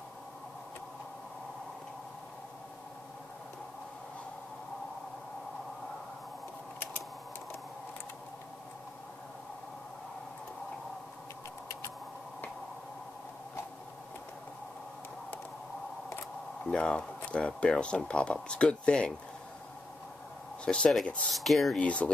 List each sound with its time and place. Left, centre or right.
16.6 s speech: centre
20.6 s speech: centre
21.3 s speech: centre
21.7 s speech: centre